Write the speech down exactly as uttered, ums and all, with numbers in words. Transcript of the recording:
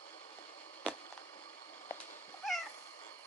(no speech)